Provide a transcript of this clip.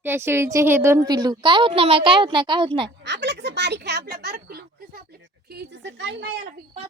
त्या शेळीचे हे दोन पिल्लू. काय होत नाही माय, काय होत नाही, काय होत नाही. आपलं कसं बारीक आहे, आपल्या बारीक पिलू कसं आपल्या खेळीचं सकाळी नाही याला.